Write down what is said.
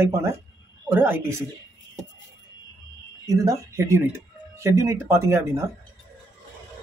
டைப்பான ஒரு ஐபிசி இது. இதுதான் head unit. Head unit பார்த்தீங்க அப்படின்னா.